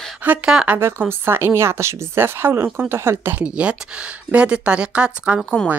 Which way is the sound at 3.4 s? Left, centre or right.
Centre.